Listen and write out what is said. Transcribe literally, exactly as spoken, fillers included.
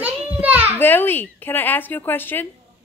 Lily, can I ask you a question?